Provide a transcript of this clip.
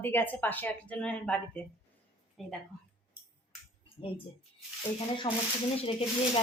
গেছে পাশে একজনের বাড়িতে। এই দেখো, এই যে এইখানে সমস্ত জিনিস রেখে দিয়ে গেছে।